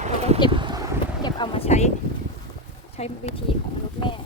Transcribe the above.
เราก็เก็บเอามาใช้วิธีของมนุษย์แม่